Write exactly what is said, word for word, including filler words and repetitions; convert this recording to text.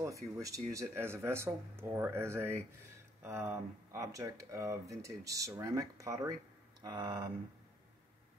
If you wish to use it as a vessel or as a um, object of vintage ceramic pottery. Um,